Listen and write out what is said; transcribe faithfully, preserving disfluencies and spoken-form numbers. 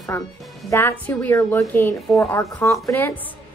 From. That's who we are looking for our confidence.